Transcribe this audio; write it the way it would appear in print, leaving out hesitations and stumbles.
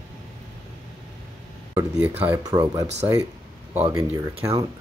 Go to the Acaia Pro website, log into your account.